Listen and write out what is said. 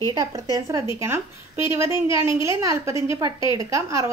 പ്രത്യേകം ശ്രദ്ധിക്കണം. ഇപ്പോൾ 20 ഇഞ്ചാണെങ്കിൽ 40 ഇഞ്ച് പട്ട എടുക്കാം.